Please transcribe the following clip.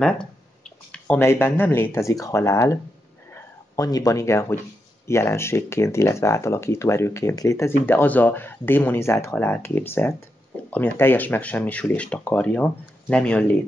Amelyben nem létezik halál, annyiban igen, hogy jelenségként, illetve átalakító erőként létezik, de az a démonizált halálképzet, ami a teljes megsemmisülést akarja, nem jön létre.